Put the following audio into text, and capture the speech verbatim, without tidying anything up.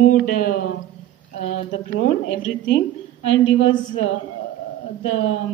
Uh, uh, the crown, everything, and he was uh, the.